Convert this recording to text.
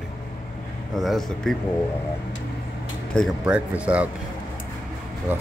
Oh, that's the people taking breakfast up.